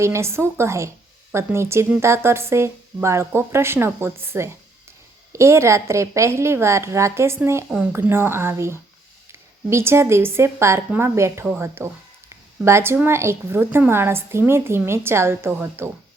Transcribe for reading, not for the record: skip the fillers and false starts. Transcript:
કોઈને શું કહે? પત્ની ચિંતા કરશે, બાળકો પ્રશ્ન પૂછશે. એ રાત્રે પહેલીવાર રાકેશને ઊંઘ ન આવી. બીજા દિવસે પાર્કમાં બેઠો હતો. બાજુમાં એક વૃદ્ધ માણસ ધીમે ધીમે ચાલતો હતો.